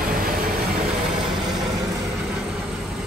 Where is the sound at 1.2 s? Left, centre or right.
Centre.